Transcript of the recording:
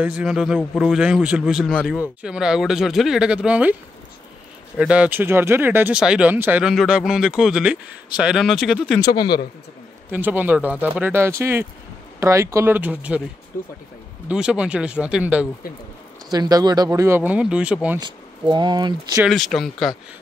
ମାନେ ଉପରକୁ ଯାଇ ହୁଇସିଲ୍ ଫୁଇସିଲ୍ ମାରିବ। ଆମର ଆଉ ଗୋଟେ ଝରଝରି, ଏଇଟା କେତେ ଟଙ୍କା ଭାଇ? ଏଇଟା ଅଛି ଝରଝରି, ଏଇଟା ଅଛି ସାଇରନ୍। ସାଇରନ୍ ଯେଉଁଟା ଆପଣଙ୍କୁ ଦେଖାଉଥିଲି, ସାଇରନ୍ ଅଛି କେତେ? 315, 315 ଟଙ୍କା। ତାପରେ ଏଇଟା ଅଛି ଟ୍ରାଇ କଲର୍ ଝରଝରି, 245 ଟଙ୍କା ତିନିଟାକୁ। ତିନିଟାକୁ ଏଇଟା ପଡ଼ିବ ଆପଣଙ୍କୁ 245 ଟଙ୍କା।